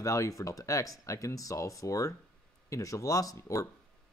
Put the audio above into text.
Value for delta x, I can solve for initial velocity, or